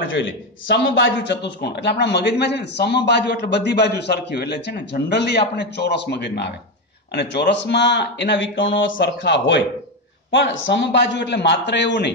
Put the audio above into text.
જોઈ લે, સમબાજુ ચતુષ્કોણ એટલે આપણા મગજમાં છે ને સમબાજુ એટલે બધી બાજુ સરખી હોય, એટલે છે ને જનરલી આપણે ચોરસ મગજમાં આવે અને ચોરસમાં એના વિકર્ણો સરખા હોય. પણ સમબાજુ એટલે માત્ર એવું નહીં.